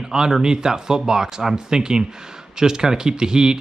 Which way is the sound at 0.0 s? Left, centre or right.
Centre.